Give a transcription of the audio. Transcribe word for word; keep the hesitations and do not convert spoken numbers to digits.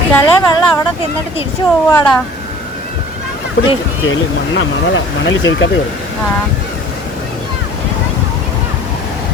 ചില വെള്ളം അവിടെ തിന്നിട്ട് തിരിച്ചു പോവാടാ. അപ്പടി ചെളി മണ്ണ മണല മണൽ ചെവിക്കകത്ത് കയറും. ആ.